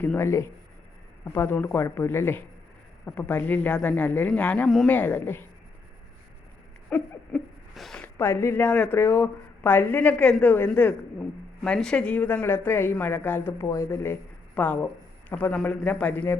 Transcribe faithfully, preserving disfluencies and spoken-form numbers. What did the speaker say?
അല്ലേ? അപ്പോൾ അതുകൊണ്ട് കുഴപ്പമില്ലല്ലേ? അപ്പോൾ പല്ലില്ലാതെ തന്നെ, അല്ലേലും ഞാൻ അമ്മൂമ്മയായതല്ലേ. പല്ലില്ലാതെ എത്രയോ പല്ലിനൊക്കെ എന്ത് എന്ത് മനുഷ്യ ജീവിതങ്ങൾ എത്രയാണ് ഈ മഴക്കാലത്ത് പോയതല്ലേ, പാവം. അപ്പോൾ നമ്മളെന്തിനാ പല്ലിനെ.